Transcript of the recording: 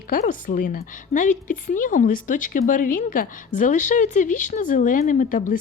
Рослина. Навіть під снігом листочки барвінка залишаються вічно зеленими та блискучими.